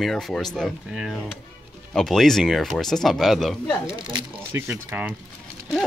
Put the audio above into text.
Mirror Force though. Yeah. A Blazing Mirror Force. That's not bad though. Secret's gone. Yeah,